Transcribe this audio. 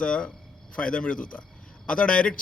फायदा मिळत होता. आता डायरेक्ट.